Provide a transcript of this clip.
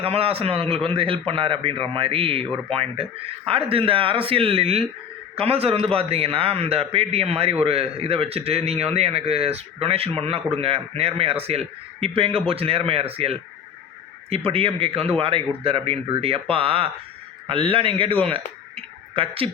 கமல்ஹாசன் உங்களுக்கு வந்து ஹெல்ப் பண்ணார் அப்படின்ற மாதிரி ஒரு பாயிண்ட்டு. அடுத்து இந்த அரசியலில் கமல் சார் வந்து பார்த்தீங்கன்னா இந்த பேடிஎம் மாதிரி ஒரு இதை வச்சுட்டு நீங்கள் வந்து எனக்கு டொனேஷன் பண்ணால் கொடுங்க, நேர்மை அரசியல். இப்போ எங்கே போச்சு நேர்மை அரசியல்? இப்போ டிஎம்கேக்கு வந்து வாடகை கொடுத்தார் அப்படின்னு சொல்லிட்டு. எப்பா நல்லா நீங்கள் கேட்டுக்கோங்க, கட்சி.